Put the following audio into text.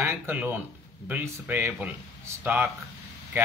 Bank loan, bills payable, stock.